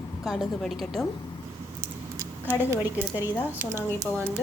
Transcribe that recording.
கடுகு வெடிக்கட்டும். கடுகு வெடிக்குது தெரியுதா? ஸோ நாங்கள் இப்போ வந்து